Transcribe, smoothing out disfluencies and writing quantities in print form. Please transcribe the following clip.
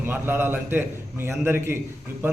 మాట్లాడాలంటే మీ అందరికీ ఇబ్బంది.